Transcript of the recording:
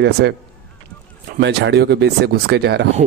जैसे मैं झाड़ियों के बीच से घुस के जा रहा हूँ।